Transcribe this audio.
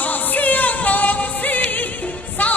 相逢时。